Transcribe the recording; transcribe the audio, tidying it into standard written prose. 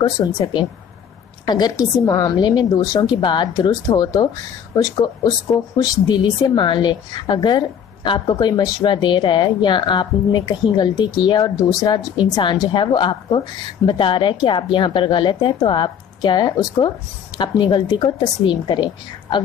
को सुन सकें। अगर किसी मामले में दूसरों की बात दुरुस्त हो तो उसको खुश दिली से मान ले। अगर आपको कोई मशवरा दे रहा है या आपने कहीं गलती की है और दूसरा इंसान जो है वो आपको बता रहा है कि आप यहाँ पर गलत है, तो आप क्या है उसको अपनी गलती को तस्लीम करें।